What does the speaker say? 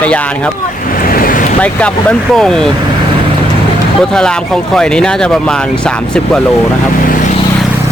กรยานครับ ไปกลับบ้านโป่ง โพธารามคลองคอยนี้น่าจะประมาณ 30 กว่าโลนะครับ